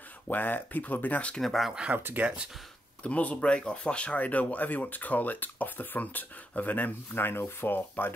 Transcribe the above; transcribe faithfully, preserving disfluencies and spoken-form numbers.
where people have been asking about how to get the muzzle brake or flash hider, whatever you want to call it, off the front of an M nine oh four by